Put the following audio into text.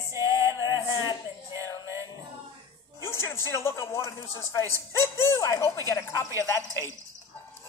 Ever happened, gentlemen. You should have seen a look on Waternoose's face. I hope we get a copy of that tape.